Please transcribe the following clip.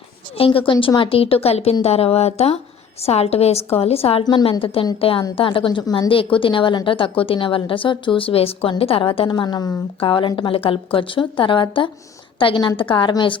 ఇంకా కొంచెం అటు ఇటు కలిపిన తర్వాత సాల్ట్ వేసుకోవాలి. సాల్ట్ మనం ఎంత తింటే అంత, అంటే కొంచెం మంది ఎక్కువ తినేవాళ్ళు ఉంటారు, తక్కువ తినేవాళ్ళు ఉంటారు. సో చూసి వేసుకోండి. తర్వాత మనం కావాలంటే మళ్ళీ కలుపుకోవచ్చు. తర్వాత తగినంత కారం వేసుకోవాలి.